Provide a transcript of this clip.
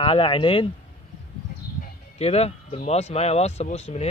على عينين كده بالمقص، معايا مقص، بقص من هنا.